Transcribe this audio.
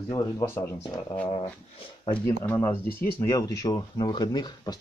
Сделали два саженца. Один ананас здесь есть, но я вот еще на выходных